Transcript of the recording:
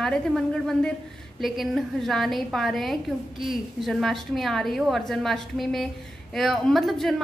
रहे थे मनगढ़ मंदिर, लेकिन जा नहीं पा रहे हैं क्योंकि जन्माष्टमी आ रही हो और जन्माष्टमी में मतलब।